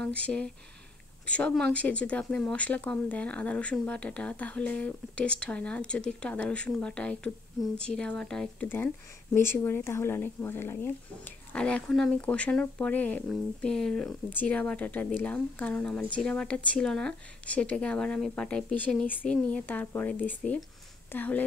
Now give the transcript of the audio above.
মাংসে, সব মাংসে যদি আপনি মশলা কম দেন আদা রসুন বাটাটা, তাহলে টেস্ট হয় না। যদি একটু আদা রসুন বাটা, একটু জিরা বাটা একটু দেন বেশি করে, তাহলে অনেক মজা লাগে। আর এখন আমি কষানোর পরে জিরা বাটাটা দিলাম, কারণ আমার জিরা বাটা ছিল না, সেটাকে আবার আমি পাটায় পিষে নিছি, নিয়ে তারপরে দিছি। তাহলে।